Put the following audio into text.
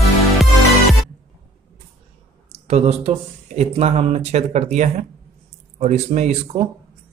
तो दोस्तों इतना हमने छेद कर दिया है और इसमें इसको।